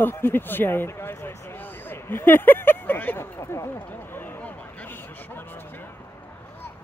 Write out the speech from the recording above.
The giant. Right? Oh my goodness, the shorts too.